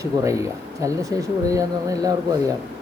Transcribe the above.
കുറയുക. ചലനശേഷി കുറയുക എന്ന് പറഞ്ഞാൽ എല്ലാവർക്കും അറിയാം.